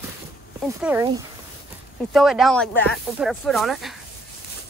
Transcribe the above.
In theory, we throw it down like that. We put our foot on it.